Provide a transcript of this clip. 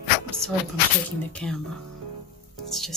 I'm sorry if I'm shaking the camera. It's just